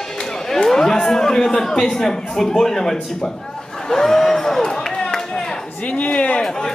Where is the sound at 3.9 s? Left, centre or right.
Centre.